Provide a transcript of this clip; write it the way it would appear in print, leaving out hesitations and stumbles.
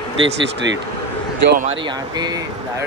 देसी स्ट्रीट, जो हमारी यहाँ के।